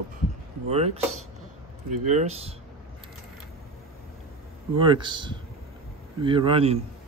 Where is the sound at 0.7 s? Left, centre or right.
Centre.